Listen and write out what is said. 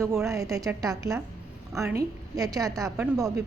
गोळा आहे त्याच्यात टाकला आणि याचे आता आपण बॉबी.